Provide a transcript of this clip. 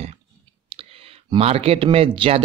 Market में ज़्यादा।